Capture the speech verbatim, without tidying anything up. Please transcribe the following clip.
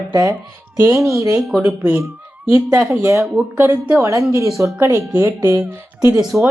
தேநீரை கொடுப்பேன். இத்தகைய உட்கருத்து வலஞ்சுழி சொற்களை கேட்டு திரு.